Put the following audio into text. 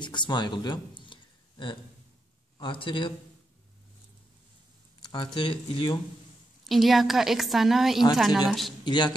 İki kısma ayrılıyor. Arteria ilium, Iliaca externa ve internalar. Iliaca.